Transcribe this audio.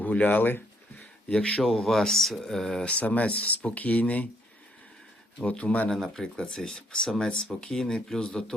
Гуляли. Якщо у вас самець спокійний, от у мене, наприклад, цей самець спокійний, плюс до того.